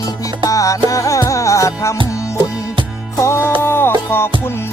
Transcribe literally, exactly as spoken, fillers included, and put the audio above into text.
พี่ป้านา ทำบุญ ขอขอบคุณ